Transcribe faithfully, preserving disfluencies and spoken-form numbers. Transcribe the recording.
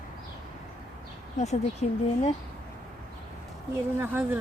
Nasıl dikildiğini. Yerine hazır.